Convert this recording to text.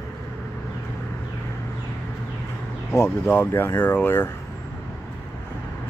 I walked the dog down here earlier.